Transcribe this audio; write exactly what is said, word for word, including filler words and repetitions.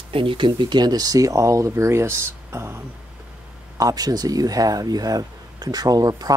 And you can begin to see all the various um, options that you have. You have controller